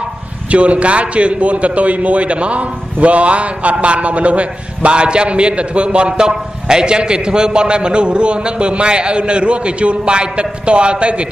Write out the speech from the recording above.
ជួនកាលជើង4កតុយ1តែមកវអត់បានមកមនុស្សទេ។ បើអញ្ចឹងមានតែធ្វើបន់ទុកហើយ។ អញ្ចឹងគេធ្វើបន់ឲ្យមនុស្សរស់ហ្នឹង បើម៉ែឪនៅរស់ គេជូនបាយទឹកផ្ទាល់ទៅគេ។